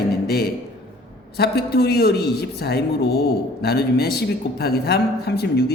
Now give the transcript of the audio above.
있는데 4 팩토리얼이 24이므로 나눠주면 12 곱하기 3, 36이